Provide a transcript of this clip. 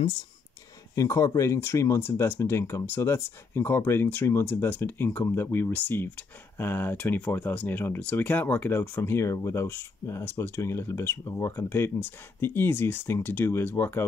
Incorporating 3 months investment income. So that's incorporating 3 months investment income that we received, 24,800. So we can't work it out from here without, I suppose, doing a little bit of work on the patents. The easiest thing to do is work out.